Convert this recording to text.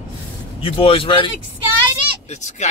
You boys ready? I'm excited.